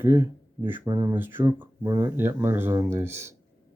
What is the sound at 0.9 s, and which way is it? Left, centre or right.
Speech, centre.